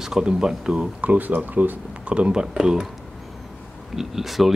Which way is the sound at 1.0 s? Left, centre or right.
Right.